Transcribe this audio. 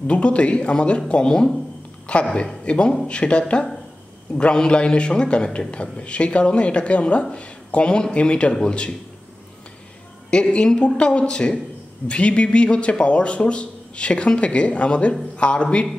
দুটোতেই আমাদের কমন থাকবে এবং সেটা একটা গ্রাউন্ড লাইনের সঙ্গে কানেক্টেড থাকবে। সেই কারণে এটাকে আমরা কমন এমিটার বলছি। এর ইনপুটটা হচ্ছে ভিবিবি হচ্ছে পাওয়ার সোর্স, সেখান থেকে আমাদের আরবি।